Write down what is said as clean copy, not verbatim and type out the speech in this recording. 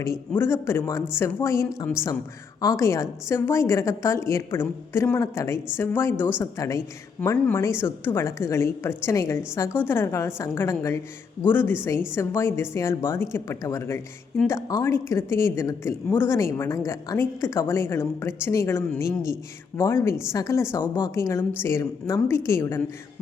முருகப்பெருமான் செவ்வாயின் அம்சம். ஆகையால் செவ்வாய் கிரகத்தால் ஏற்படும் திருமண தடை, செவ்வாய் தோஷ தடை, மண் மனை சொத்து வழக்குகளில் பிரச்சனைகள், சகோதரர்களால் சங்கடங்கள், குரு திசை செவ்வாய் திசையால் பாதிக்கப்பட்டவர்கள் இந்த ஆடி கிருத்திகை தினத்தில் முருகனை வணங்க அனைத்து கவலைகளும் பிரச்சனைகளும் நீங்கி வாழ்வில் சகல சௌபாகியங்களும் சேரும். நம்பிக்கையுடன்.